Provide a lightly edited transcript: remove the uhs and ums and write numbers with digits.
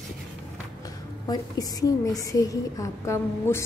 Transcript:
और इसी में से ही आपका।